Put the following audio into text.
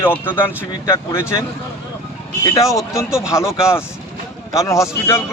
রক্তদান শিবিরটা করেছেন, এটা অত্যন্ত ভালো কাজ, কারণ হসপিটাল।